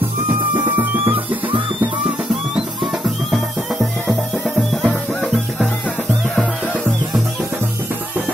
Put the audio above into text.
(no speech)